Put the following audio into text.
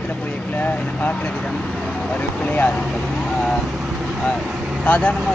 போய்க்கல என்னை பார்க்குற விதம் ஒரு பிழையாக இருக்கும். சாதாரணமாக.